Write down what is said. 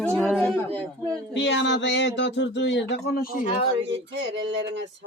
Bir yana da evde oturduğu yerde konuşuyor. Sağ ol, yeter, ellerine.